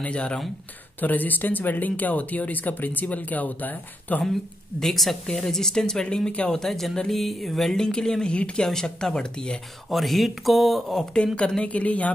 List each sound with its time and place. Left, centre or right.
0.0 s a woman's voice: left
1.0 s speech: left
4.2 s speech: centre
8.6 s speech: centre
9.8 s speech: centre
11.3 s a woman's voice: left